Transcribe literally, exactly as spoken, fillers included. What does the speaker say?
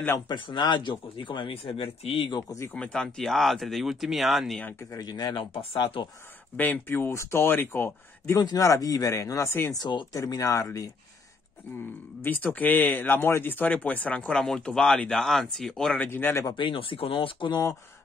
È un personaggio, così come mister Vertigo, così come tanti altri degli ultimi anni, anche se Reginella ha un passato ben più storico, di continuare a vivere, non ha senso terminarli, visto che la mole di storie può essere ancora molto valida, anzi, ora Reginella e Paperino si conoscono.